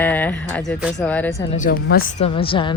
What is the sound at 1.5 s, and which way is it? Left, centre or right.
A woman's voice, left.